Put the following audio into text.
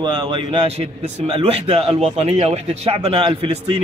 ويناشد باسم الوحدة الوطنية، وحدة شعبنا الفلسطيني.